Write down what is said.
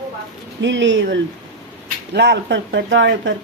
લીલી, લાલ ફરફર, ધોળી.